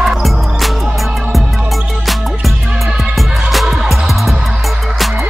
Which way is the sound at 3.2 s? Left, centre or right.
Centre.